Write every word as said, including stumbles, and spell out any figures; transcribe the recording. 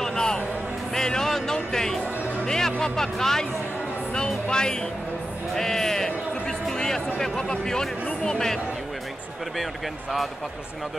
Melhor não tem. Nem a Copa Cais não vai é, substituir a Supercopa Pioneer no momento. E um evento super bem organizado, patrocinador.